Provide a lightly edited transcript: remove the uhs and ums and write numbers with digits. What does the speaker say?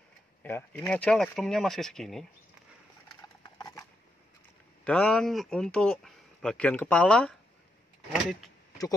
Ya, ini aja legroomnya masih segini. Dan untuk bagian kepala masih cukup.